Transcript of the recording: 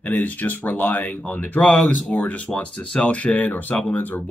and is just relying on the drugs or just wants to sell shit or supplements or